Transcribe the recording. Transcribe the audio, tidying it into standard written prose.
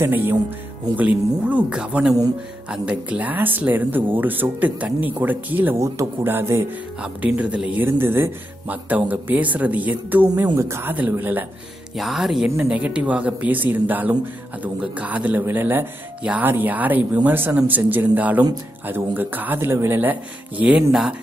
சிந்தனையும் உங்களின் முழு கவனமும் அந்த கிளாஸ்ல இருந்து ஒரு சொட்டு தண்ணி கூட கீழே ஊற்றக்கூடாது அப்படின்றதுல இருந்தது. மற்றவங்க பேசுறது எதுவுமே உங்க காதுல விழலை. யார் என்ன நெகட்டிவாக பேசியிருந்தாலும் அது உங்க காதுல விழலை. யார் யாரை விமர்சனம் செஞ்சிருந்தாலும் அது உங்க காதுல விழலை. ஏன்னா